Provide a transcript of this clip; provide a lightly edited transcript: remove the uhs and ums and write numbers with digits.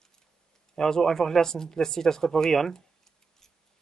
Ja, so einfach lässt sich das reparieren.